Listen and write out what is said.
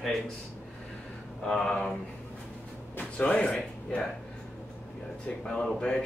Pegs. So anyway, yeah, I gotta take my little badger.